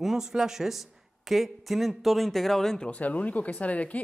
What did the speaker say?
Unos flashes que tienen todo integrado dentro. O sea, lo único que sale de aquí